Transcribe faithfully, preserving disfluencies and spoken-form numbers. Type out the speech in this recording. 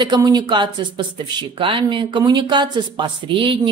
Коммуникация с поставщиками, коммуникация с посредниками.